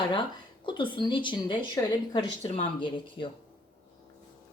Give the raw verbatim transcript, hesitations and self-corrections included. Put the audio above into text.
Ara kutusunun içinde şöyle bir karıştırmam gerekiyor.